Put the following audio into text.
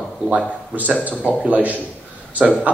Like receptor population. So